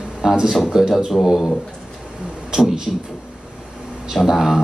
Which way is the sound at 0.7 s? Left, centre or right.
Centre.